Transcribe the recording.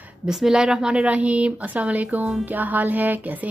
बिस्मिल्लाहिर्रहमानिर्रहीम, अस्सलाम वालेकुम। क्या हाल है, कैसे?